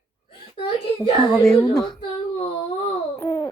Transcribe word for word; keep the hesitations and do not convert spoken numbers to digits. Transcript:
나 오빠가 왜 우나? 좋다고.